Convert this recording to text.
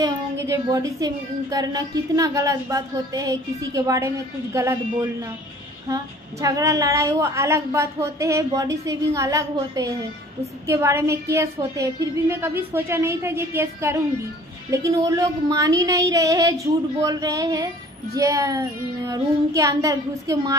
होंगे जो body shaming करना कितना गलत बात होते हैं, किसी के बारे में कुछ गलत बोलना। हाँ, झगड़ा लड़ाई वो अलग बात होते हैं, बॉडी शेमिंग अलग होते हैं, उसके बारे में केस होते हैं। फिर भी मैं कभी सोचा नहीं था ये केस करूँगी, लेकिन वो लोग मान ही नहीं रहे हैं, झूठ बोल रहे हैं। ये रूम के अंदर घुस के मार।